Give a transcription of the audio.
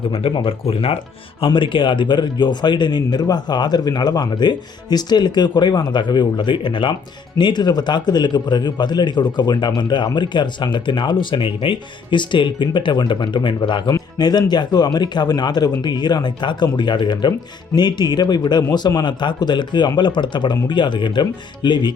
என்றும் அவர் கூறினார். அமெரிக்க அதிபர் ஜோ பைடனின் நிர்வாக ஆதரவின் அளவானது இஸ்ரேலுக்கு குறைவானதாகவே உள்ளது எனலாம். நேற்றிரவு தாக்குதலுக்கு பிறகு பதிலடி கொடுக்க வேண்டாம் என்ற அமெரிக்க அரசாங்கத்தின் ஆலோசனையினை இஸ்ரேல் பின்பற்ற வேண்டும் என்றும் என்பதாகும். நெதன்யாகு அமெரிக்காவின் ஆதரவின்றி ஈரானை தாக்க முடியாது என்றும், நேற்று இரவை விட மோசமான தாக்குதலுக்கு அம்பலப்படுத்தப்பட முடியாது என்றும் லெவி